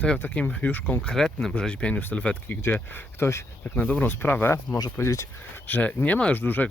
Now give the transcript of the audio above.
Tutaj o takim już konkretnym rzeźbieniu sylwetki, gdzie ktoś tak na dobrą sprawę może powiedzieć, że nie ma już dużego